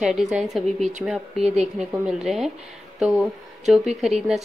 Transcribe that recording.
6 design सभी बीच में आपको ये देखने को मिल रहे हैं। तो जो भी खरीदना।